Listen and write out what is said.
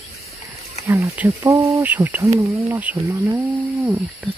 Nhà nó chơi bố sổ cho nó lo sổ nó nữa.